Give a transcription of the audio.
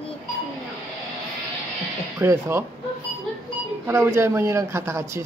두 명. 그래서 할아버지 할머니랑 다 같이.